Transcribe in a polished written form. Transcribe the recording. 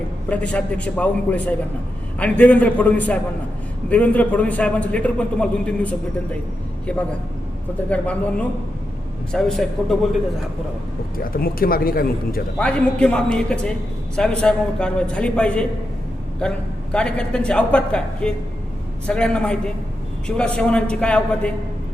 प्रदेशाध्यक्ष बावनकुळे साहेबांना आणि देवेंद्र फडणवीस साहेबांना. देवेंद्र फडणवीस साहेबांचं लेटर पण तुम्हाला 2-3 दिवसात भेटून जाईल. हे बघा पत्रकार बांधवांनो, सावे साहेब खोटं बोलते, त्याचा हा पुरावा. ओके, आता मुख्य मागणी काय मग तुमची आता? माझी मुख्य मागणी एकच आहे, सावे साहेबांवर कारवाई झाली पाहिजे. कारण कार्यकर्त्यांची अवकात काय हे सगळ्यांना माहिती आहे. शिवराज चव्हाणांची काय अवकात आहे.